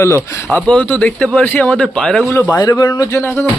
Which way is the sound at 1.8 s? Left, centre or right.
Centre.